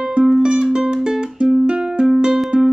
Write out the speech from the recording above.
(no speech)